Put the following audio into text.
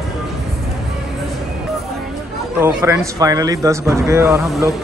तो friends finally 10 बज गए और हम लोग।